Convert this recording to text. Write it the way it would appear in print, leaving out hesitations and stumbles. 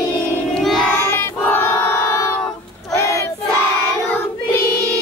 Froh, Äpfel und.